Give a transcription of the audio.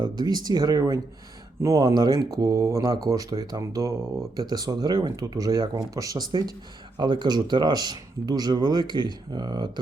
200 гривень. Ну а на ринку вона коштує там до 500 гривень. Тут уже як вам пощастить. Але кажу, тираж дуже великий.